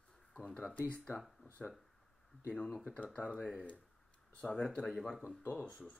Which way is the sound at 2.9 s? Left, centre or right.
Left.